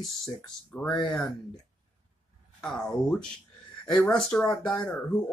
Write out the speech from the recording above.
6 grand. Ouch. A restaurant diner who